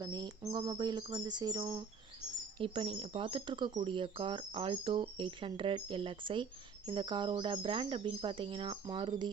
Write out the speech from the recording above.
உடனே உங்கள் மொபைலுக்கு வந்து சேரும். இப்போ நீங்கள் பார்த்துட்ருக்கக்கூடிய car Alto 800 LXI. இந்த காரோட பிராண்ட் அப்படின்னு பார்த்தீங்கன்னா மாருதி.